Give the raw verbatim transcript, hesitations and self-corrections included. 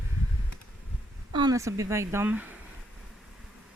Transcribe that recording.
One sobie wejdą.